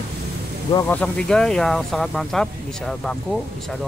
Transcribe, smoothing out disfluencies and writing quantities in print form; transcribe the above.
203 yang sangat mantap, bisa bangku, bisa dua.